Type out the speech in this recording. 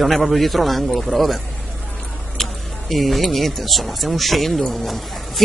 Non è proprio dietro l'angolo, però vabbè. E niente, insomma, stiamo uscendo.